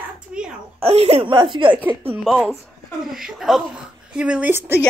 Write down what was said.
Matthew got kicked in the balls. Oh, he released the